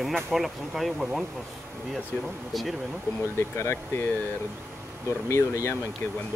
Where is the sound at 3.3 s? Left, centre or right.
Left.